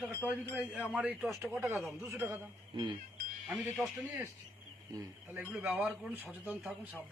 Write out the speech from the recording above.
টাকা টর্চ নিতে পারি, আমার এই টর্চটা ক টাকা দাম? 200 টাকা দাম। আমি তো টর্চটা নিয়ে এসেছি। তাহলে এগুলো ব্যবহার করুন, সচেতন থাকুন, সাবধান।